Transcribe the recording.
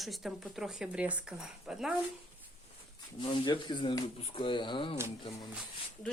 Щось там потрохи бризкала. Банан. Нам дітки знизу пускає, ага, вон там он.